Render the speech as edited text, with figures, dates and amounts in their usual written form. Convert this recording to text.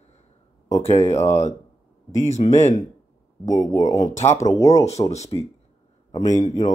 Okay, these men were on top of the world, so to speak. I mean, you know,